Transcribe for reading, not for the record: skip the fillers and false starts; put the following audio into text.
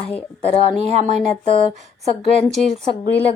आहे. तर आणि ह्या महिन्यात तर सगळ्यांची सगळी.